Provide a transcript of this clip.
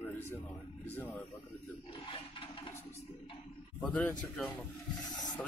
Резиновое покрытие будет присутствовать. Подрядчиком.